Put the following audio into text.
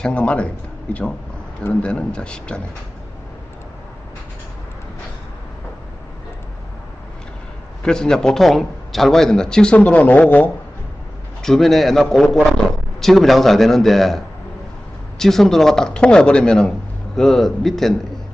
생각 말아야 됩니다. 그죠? 이런 데는 이제 쉽잖아요. 그래서 이제 보통 잘 봐야 된다. 직선도로 나오고 주변에 옛날 꼬불꼬불한 도로, 지금 장사 잘 되는데 직선도로가 딱 통해버리면은 그 밑에.